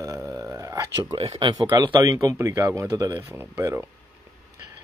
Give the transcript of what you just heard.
Enfocarlo está bien complicado con este teléfono, pero.